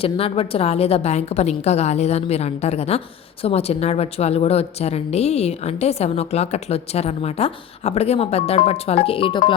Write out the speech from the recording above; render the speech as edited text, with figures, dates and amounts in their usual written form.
చిన్న ఆడపడుచు రాలేదా, బ్యాంక్ పని ఇంకా కాలేదా అని మీరు అంటారు కదా. సో మా చిన్న ఆడపడుచు వాళ్ళు కూడా వచ్చారండి. అంటే 7 o'clock అట్లా వచ్చారనమాట. అప్పటికే మా పెద్ద ఆడపడుచు వాళ్ళకి 8 o'clock.